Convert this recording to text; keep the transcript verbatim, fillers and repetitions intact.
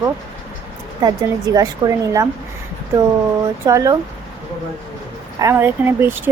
তার জন্য জিজ্ঞাসা করে নিলাম। তো চলো, আর আমাদের এখানে বৃষ্টি।